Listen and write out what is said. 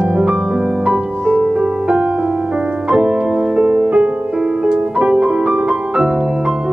(no speech)